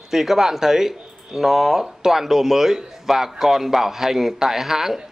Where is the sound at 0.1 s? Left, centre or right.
Centre.